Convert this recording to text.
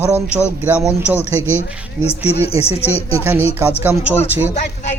শহর অঞ্চল, গ্রাম অঞ্চল থেকে মিস্ত্রি এসেছে, এখানেই কাজকাম চলছে।